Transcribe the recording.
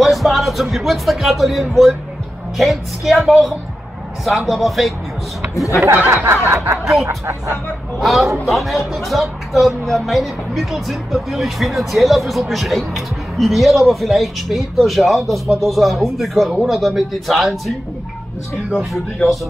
Falls mir einer zum Geburtstag gratulieren wollt, kennt's gern machen, sind aber Fake News. Gut. Dann hätte ich gesagt, meine Mittel sind natürlich finanziell ein bisschen beschränkt. Ich werde aber vielleicht später schauen, dass man da so eine Runde Corona, damit die Zahlen sinken. Das gilt auch für dich, außer